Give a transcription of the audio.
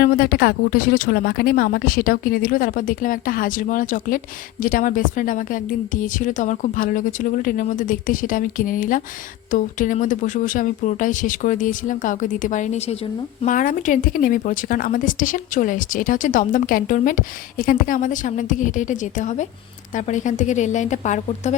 এর মধ্যে একটা কাকু উঠেছিল ছোলা মাখা নিয়ে, মা আমাকে সেটাও কিনে দিল। তারপর দেখলাম একটা হাজমোলা চকলেট, যেটা আমার বেস্ট ফ্রেন্ড আমাকে একদিন দিয়েছিল, তো আমার খুব ভালো লেগেছিলো বলে ট্রেনের মধ্যে দেখতে সেটা আমি কিনে নিলাম। তো ট্রেনের মধ্যে বসে বসে আমি পুরোটাই শেষ করে দিয়েছিলাম, কাউকে দিতে পারিনি সেই জন্য। মা আর আমি ট্রেন থেকে নেমে পড়েছি, কারণ আমাদের স্টেশন চলে এসেছে। এটা হচ্ছে দমদম ক্যান্টনমেন্ট। এখান থেকে আমাদের সামনের দিকে হেঁটে হেঁটে যেতে হবে, তারপর এখান থেকে রেল লাইনটা পার করতে হবে।